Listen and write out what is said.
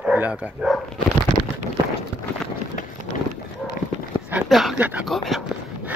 Black. A dog dat a come here.